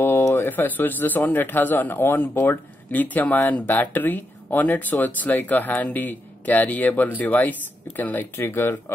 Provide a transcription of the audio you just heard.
So if I switch this on, it has an onboard lithium ion battery on it, so it's like a handy carryable device. You can like trigger